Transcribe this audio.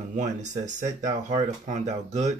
1. It says, set thou heart upon thou good.